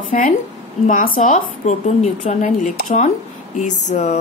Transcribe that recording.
And mass of proton, neutron and electron is